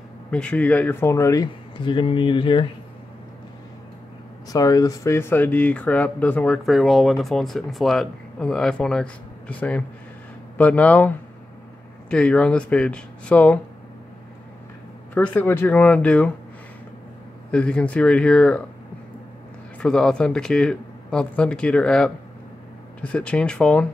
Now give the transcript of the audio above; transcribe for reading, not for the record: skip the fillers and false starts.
Make sure you got your phone ready because you're going to need it here. Sorry, this Face ID crap doesn't work very well when the phone's sitting flat on the iPhone X, just saying. But now, okay, you're on this page. So, first thing what you're going to do is you can see right here for the Authenticator app, just hit change phone.